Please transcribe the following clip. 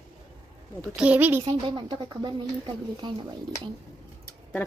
મોટું છે. કેવી ડિઝાઇન ભાઈ, મને તો કઈ ખબર નહીં કઈ ડિઝાઇન ભાઈ ડિઝાઇન. તને.